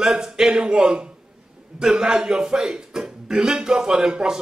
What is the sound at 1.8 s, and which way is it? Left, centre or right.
A man's voice, centre.